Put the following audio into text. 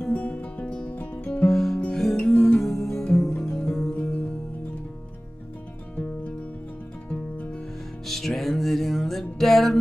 Stranded in the dead of